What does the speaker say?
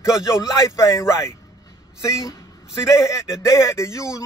Cause your life ain't right. See, they had to use.